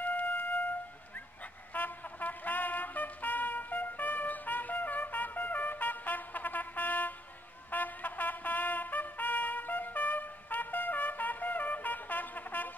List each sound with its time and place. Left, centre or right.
0.0 s music: left
1.7 s music: left
7.7 s trumpet: left